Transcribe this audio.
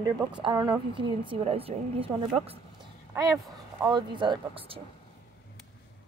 Books. I don't know if you can even see what I was doing. These Wonderbooks. I have all of these other books too.